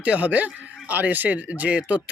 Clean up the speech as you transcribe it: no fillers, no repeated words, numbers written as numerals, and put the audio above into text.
হবে আর এসের যে তথ্য।